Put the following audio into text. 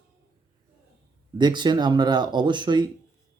দেখছেন, আপনারা অবশ্যই।